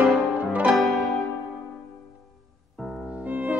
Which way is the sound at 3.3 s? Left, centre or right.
Right.